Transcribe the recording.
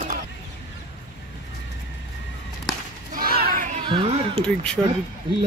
Trick shot.